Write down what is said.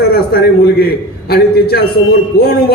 असणारी मुलगी आणि तिच्या समोर कोण उभं?